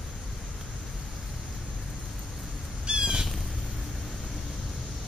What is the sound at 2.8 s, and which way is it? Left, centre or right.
Bird, right.